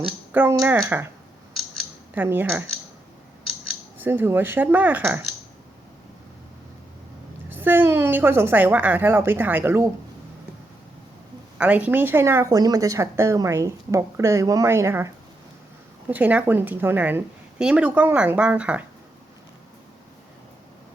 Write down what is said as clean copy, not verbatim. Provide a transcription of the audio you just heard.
กล้องหน้าค่ะ ทำนี้ค่ะ ซึ่งถือว่าชัดมากค่ะ ซึ่งมีคนสงสัยว่าถ้าเราไปถ่ายกับรูป อะไรที่ไม่ใช่หน้าคนนี่มันจะชัตเตอร์ไหม บอกเลยว่าไม่นะคะ ต้องใช้หน้าคนจริงๆเท่านั้น ทีนี้มาดูกล้องหลังบ้างค่ะ